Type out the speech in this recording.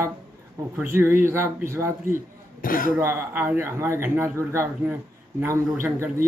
वो खुशी हुई साहब इस बात की कि चलो आज हमारे घृणनाथपुर का उसने नाम रोशन कर दिया।